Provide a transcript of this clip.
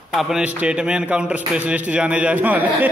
अपने स्टेट में encounter specialist जाने जाने वाले।